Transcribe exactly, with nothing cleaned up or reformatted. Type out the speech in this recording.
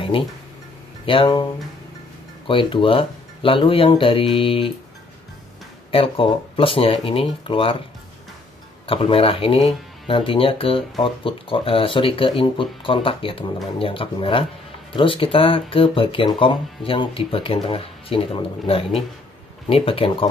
Ini yang koil dua, lalu yang dari elko plusnya ini keluar kabel merah. Ini nantinya ke output, uh, sorry ke input kontak ya teman-teman, yang kabel merah. Terus kita ke bagian kom yang di bagian tengah sini teman-teman. Nah ini ini bagian kom.